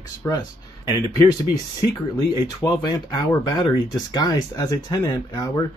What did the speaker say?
Express. And it appears to be secretly a 12 amp hour battery disguised as a 10 amp hour.